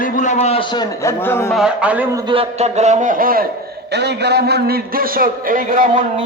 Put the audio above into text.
উলামা আছেন, একজন আলিম যদি একটা গ্রামও হয়, এই গ্রামের নির্দেশক, এই গ্রামের।